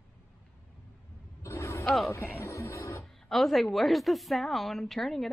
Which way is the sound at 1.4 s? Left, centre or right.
Left.